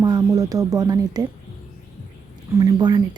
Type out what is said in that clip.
মূলত বনানীতে, মানে বনানীতে।